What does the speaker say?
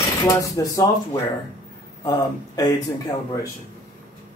Plus the software aids in calibration.